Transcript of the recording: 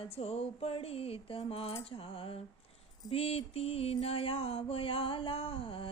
झोपडीत माझ्या भीती न यावयाला.